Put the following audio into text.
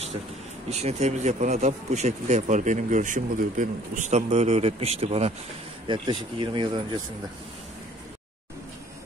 İşini temiz yapan adam bu şekilde yapar. Benim görüşüm budur. Benim ustam böyle öğretmişti bana yaklaşık 20 yıl öncesinde.